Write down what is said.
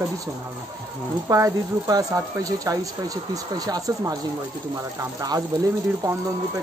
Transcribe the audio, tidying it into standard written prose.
कधीच होणार नाही. रुपया, 1.5 रुपया, 60 पैसे, 40 पैसे, 30 पैसे असंच मार्जिनवरती तुम्हाला काम करा. आज भले मी 1.5 1.75 रुपये.